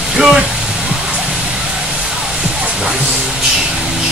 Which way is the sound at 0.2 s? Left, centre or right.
Centre.